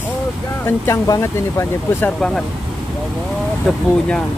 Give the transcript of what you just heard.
Kencang banget ini banjir, besar banget debunya.